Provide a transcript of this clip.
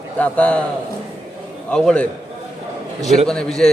तर आता अवघड आहे निश्चितपणे विजय.